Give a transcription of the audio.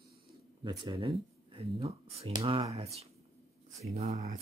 مثلا عندنا صناعتي.